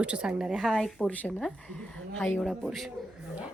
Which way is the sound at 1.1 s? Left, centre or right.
Left.